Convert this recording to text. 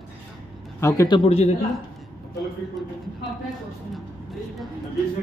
ଆଉ କେତେ ପଡ଼ୁଛି ଦେଖିଲେ?